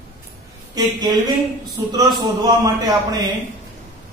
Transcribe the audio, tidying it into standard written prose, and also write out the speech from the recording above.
કે કેલ્વિન સૂત્ર શોધવા માટે આપણે